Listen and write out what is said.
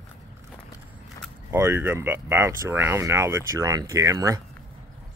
Oh, you're going to bounce around now that you're on camera?